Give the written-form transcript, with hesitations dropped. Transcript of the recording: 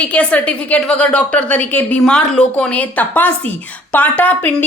કે સર્ટિફિકેટ વગર ડોક્ટર તરીકે બીમાર લોકોને તપાસી પાટાપિંડી.